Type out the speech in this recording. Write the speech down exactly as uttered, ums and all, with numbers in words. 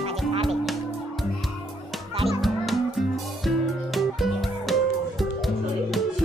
माझे कार देखिए, गाड़ी।